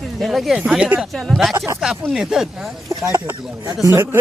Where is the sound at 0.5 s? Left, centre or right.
Centre.